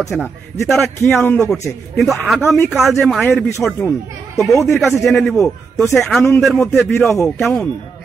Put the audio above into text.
পারছে না যে তারা কি আনন্দ করছে। কিন্তু আগামীকাল যে মায়ের বিসর্জন, তো বৌদির কাছে জেনে নিব তো সেই আনন্দের মধ্যে বিরহ কেমন?